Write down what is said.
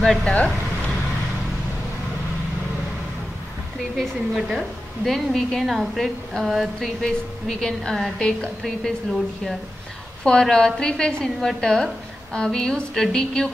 Inverter, three phase inverter, then we can operate three phase, we can take three phase load here. For three phase inverter, we used DQ.